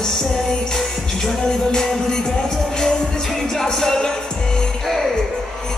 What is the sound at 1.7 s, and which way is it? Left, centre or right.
Music, centre.